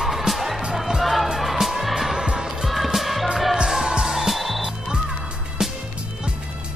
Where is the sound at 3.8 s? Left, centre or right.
Centre.